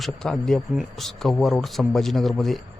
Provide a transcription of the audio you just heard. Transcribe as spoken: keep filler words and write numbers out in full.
शकता, अगदी आपण कव्हा रोड संभाजीनगरमध्ये.